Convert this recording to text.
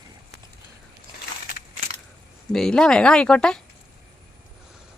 വെയിലാ, വേഗം ആയിക്കോട്ടെ.